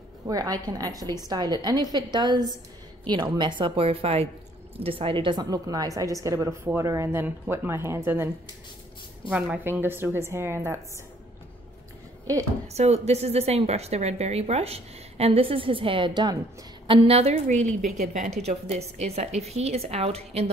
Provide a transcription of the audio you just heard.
Where I can actually style it. And if it does, you know, mess up, or if I decide it doesn't look nice, I just get a bit of water and then wet my hands and then run my fingers through his hair, and that's it. So this is the same brush, the Redberry brush, and this is his hair done. Another really big advantage of this is that if he is out in the